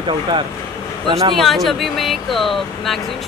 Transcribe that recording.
अवतार। कुछ नहीं, आज अभी मैं एक मैगजीन।